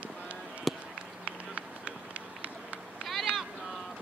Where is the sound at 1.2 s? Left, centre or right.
Right.